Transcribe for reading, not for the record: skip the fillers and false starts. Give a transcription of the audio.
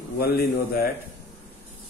Only know that.